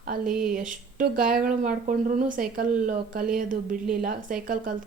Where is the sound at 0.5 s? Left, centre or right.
Right.